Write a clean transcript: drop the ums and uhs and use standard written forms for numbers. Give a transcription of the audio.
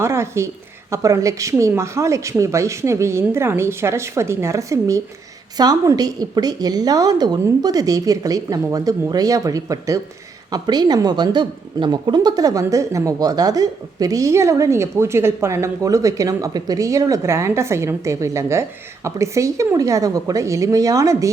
வாராகி, அப்புறம் லக்ஷ்மி, மகாலட்சுமி, வைஷ்ணவி, இந்திராணி, சரஸ்வதி, நரசிம்மி, சாமுண்டி, இப்படி எல்லா அந்த 9 தேவியர்களையும் நம்ம வந்து முறையாக வழிபட்டு அப்படி நம்ம வந்து நம்ம குடும்பத்தில் வந்து நம்ம அதாவது பெரிய அளவில் நீங்கள் பூஜைகள் பண்ணணும், கொலு வைக்கணும், அப்படி பெரிய அளவில் கிராண்டாக செய்யணும்னு தேவையில்லைங்க. அப்படி செய்ய முடியாதவங்க கூட எளிமையான.